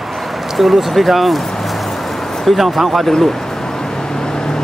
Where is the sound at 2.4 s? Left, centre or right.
Centre.